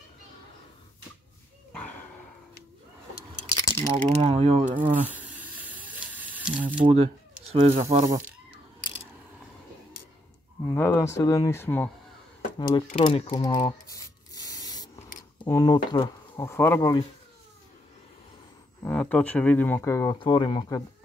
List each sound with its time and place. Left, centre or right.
1.7 s dog: centre
3.8 s speech: right
5.1 s a sound: centre
6.8 s speech: right
10.7 s speech: centre
12.5 s a sound: centre
15.4 s speech: centre
18.9 s speech: centre